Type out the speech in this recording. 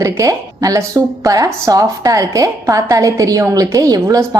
இருக்கு. நல்லா சூப்பராக சாஃப்டாக இருக்கு. பார்த்தாலே தெரியும் உங்களுக்கு எவ்வளோ.